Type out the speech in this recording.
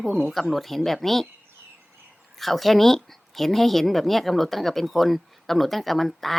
พวกหนูกำหนดเห็นแบบนี้ เขาแค่นี้ เห็นให้เห็นแบบนี้กำหนดตั้งแต่เป็นคนกำหนดตั้งแต่มันตาย